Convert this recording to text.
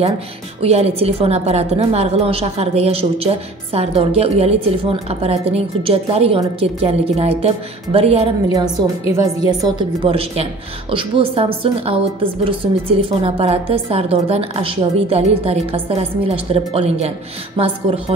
Uyali telefon apparatini Marg'ilon shahrida yashovchi Sardorga uyali telefon apparatining hujjatlari yonib ketganligini aytib, 1,5 million so'm evaziga sotib yuborishgan. Ushbu Samsung A31 rusumli telefon apparati Sardordan ashyoviy dalil tariqasida rasmiylashtirib olingan. Mazkur.